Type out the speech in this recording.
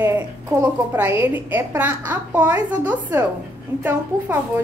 Colocou pra ele é pra após adoção. Então, por favor,